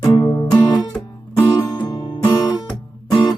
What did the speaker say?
(no speech)